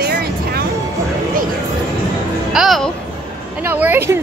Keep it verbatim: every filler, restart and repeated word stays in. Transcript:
They're in town, Vegas. Oh, I know, we're in.